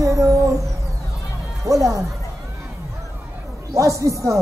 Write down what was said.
You know. Hold on. Watch this now.